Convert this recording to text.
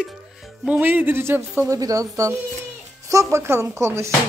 Mama yedireceğim sana birazdan. Sok bakalım konuşun.